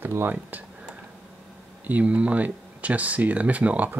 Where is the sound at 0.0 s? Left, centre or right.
Right.